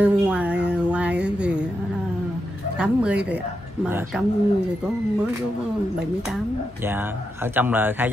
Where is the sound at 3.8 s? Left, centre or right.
Centre.